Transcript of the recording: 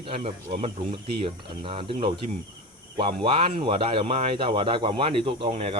ไอ้แบบว่ามันปรุงสักทีอันนั้นถึงเราชิมความหวานว่าได้หรือไม่ถ้าว่าได้ความหวานที่ถูกต้องเนี่ยครับ